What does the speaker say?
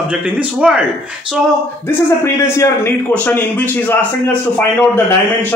Subject in this world. So this is a previous year NEET question in which he is asking us to find out the dimension.